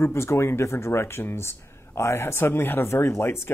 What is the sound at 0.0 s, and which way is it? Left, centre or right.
Speech, left.